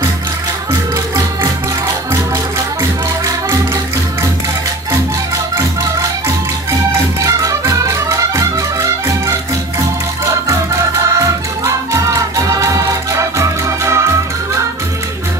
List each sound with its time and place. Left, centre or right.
7.2 s music: right
11.1 s music: right